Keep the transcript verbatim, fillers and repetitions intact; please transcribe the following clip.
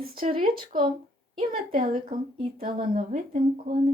З черв'ячком, і метеликом, і талановитим коником.